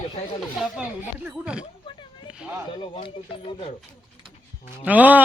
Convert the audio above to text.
ચલો, 1 2 3, ઉડાડો. હા.